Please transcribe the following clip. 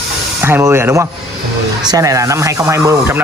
20 rồi đúng không? Xe này là năm 2020.